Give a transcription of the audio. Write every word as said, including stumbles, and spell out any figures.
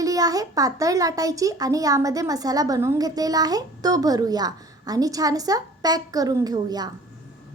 आहे, पातळ लाटायची आणि यामध्ये मसाला बनवून घेतलेला आहे तो भरूया आणि छान असं पॅक करून घेऊया.